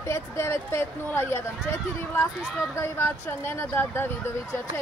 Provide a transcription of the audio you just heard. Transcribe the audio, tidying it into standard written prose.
595014, vlasništvo odgajivača Nenada Davidovića.